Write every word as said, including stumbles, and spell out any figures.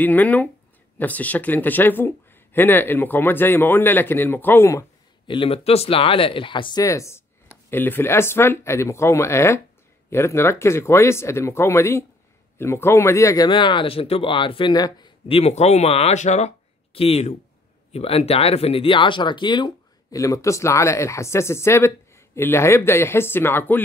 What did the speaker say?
منه نفس الشكل اللي انت شايفه. هنا المقاومات زي ما قلنا، لكن المقاومة اللي متصلة على الحساس اللي في الأسفل ادي مقاومة اهي، يا ريت نركز كويس. ادي المقاومة دي، المقاومة دي يا جماعة علشان تبقوا عارفينها دي مقاومة عشرة كيلو، يبقى انت عارف ان دي عشرة كيلو اللي متصلة على الحساس الثابت اللي هيبدأ يحس مع كل.